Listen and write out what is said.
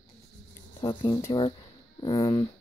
Talking to her.